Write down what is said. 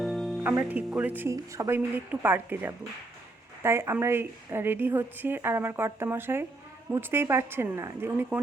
আমরা ঠিক করেছি সবাই মিলে একটু পার্কে যাব, তাই আমরা এই রেডি হচ্ছি। আর আমার কর্তামশাই বুঝতেই পারছেন না যে উনি কোন।